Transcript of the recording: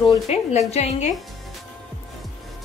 Role पे लग जाएंगे।